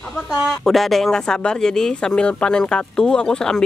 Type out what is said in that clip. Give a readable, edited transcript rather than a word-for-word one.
Apa kak? Udah ada yang nggak sabar, jadi sambil panen katu aku